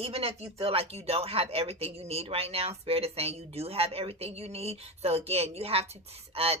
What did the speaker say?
Even if you feel like you don't have everything you need right now, Spirit is saying you do have everything you need. So again, you have to